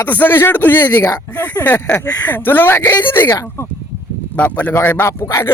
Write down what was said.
आता सगळी शेड तुझी येते का? तुला काय यायची ते का? बापाला बघा, बापू काय.